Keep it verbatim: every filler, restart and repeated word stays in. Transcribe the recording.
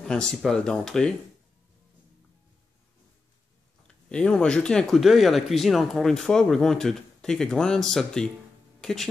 Principale d'entrée. Et on va jeter un coup d'œil à la cuisine encore une fois. We're going to take a glance at the kitchen.